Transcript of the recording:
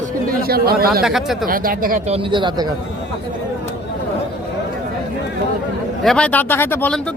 কিন্তু ইনশাআল্লাহ। দাঁত দেখাচ্ছে তো? হ্যাঁ, দাঁত দেখাচ্ছে, ওর নিজে দাঁত দেখাচ্ছে। এ ভাই, দাঁত দেখাইতে বলেন তো।